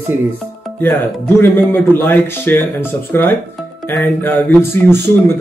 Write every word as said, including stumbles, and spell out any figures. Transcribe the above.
Series. Yeah, do remember to like, share and subscribe. And uh, we'll see you soon with